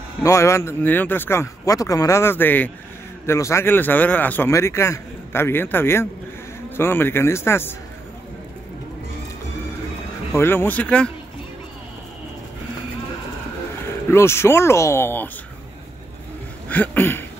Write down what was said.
No, ahí van, vinieron cuatro camaradas de Los Ángeles a ver a su América. Está bien, está bien. Son americanistas. ¿Oí la música? Los Xolos.